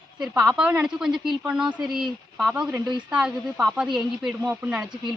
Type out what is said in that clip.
சரி பாப்பாவை நினச்சி கொஞ்சம் ஃபீல் பண்ணோம். சரி பாப்பாவுக்கு 2 வயசு தான் ஆகுது, பாப்பா அது ஏங்கி போயிடுமோ அப்படின்னு நினச்சி ஃபீல்.